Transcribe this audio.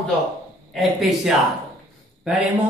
È pesato. Per il